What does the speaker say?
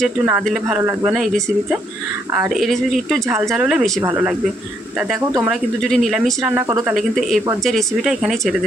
একটু না দিলে ভালো লাগবে না এই রেসিপিতে। আর এই রেসিপিটি একটু ঝাল ঝাল হলে বেশি ভালো লাগবে। তা দেখো, তোমরা কিন্তু যদি নিরামিষ রান্না করো তাহলে কিন্তু এই পর্যায়ে রেসিপিটা এখানেই ছেড়ে দেবে।